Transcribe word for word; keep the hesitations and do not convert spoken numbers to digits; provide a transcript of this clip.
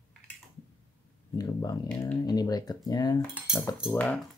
Ini lubangnya, ini bracketnya, dapat dua.